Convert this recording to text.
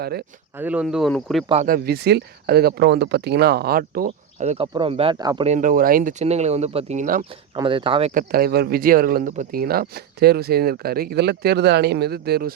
அதில் வந்து ஒன்று குறிப்பாக விசில், அதுக்கப்புறம் வந்து பார்த்திங்கன்னா ஆட்டோ, அதுக்கப்புறம் பேட் அப்படின்ற ஒரு 5 சின்னங்களை வந்து பார்த்திங்கன்னா நமது தவெக தலைவர் விஜய் அவர்கள் வந்து பார்த்திங்கன்னா தேர்வு செய்திருக்காரு. இதில் தேர்தல் ஆணையம் எது தேர்வு.